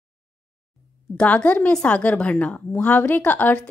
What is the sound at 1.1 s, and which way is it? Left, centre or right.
A woman's voice, left.